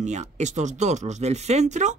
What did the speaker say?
Estos dos, los del centro,